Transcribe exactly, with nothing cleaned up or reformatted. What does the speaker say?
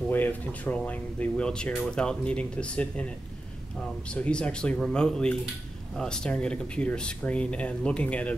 Way of controlling the wheelchair without needing to sit in it. Um, so he's actually remotely uh, staring at a computer screen and looking at a